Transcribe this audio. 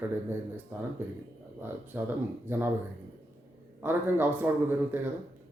178 స్థానం పెరిగింది, శాతం జనాభా పెరిగింది. ఆ రకంగా అవసరాలు కూడా పెరుగుతాయి కదా.